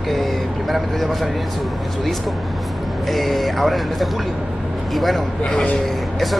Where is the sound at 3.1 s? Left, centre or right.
Centre.